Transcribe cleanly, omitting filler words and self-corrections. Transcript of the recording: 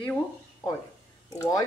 E o óleo. O óleo.